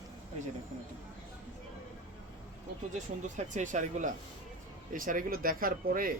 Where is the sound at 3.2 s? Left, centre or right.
Right.